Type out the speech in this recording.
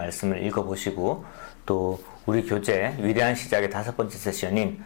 말씀을 읽어보시고 또 우리 교재 위대한 시작의 5번째 세션인